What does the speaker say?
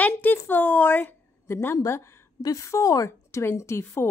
24. The number before 24.